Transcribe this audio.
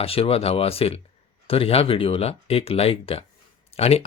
आशीर्वाद हवा असेल तर ह्या व्हिडिओला एक लाईक द्या आणि.